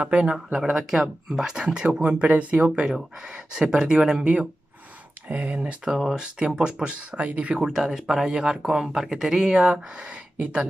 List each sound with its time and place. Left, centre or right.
0.0 s speech: centre
7.5 s speech: centre